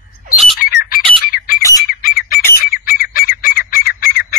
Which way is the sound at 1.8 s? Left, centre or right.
Left.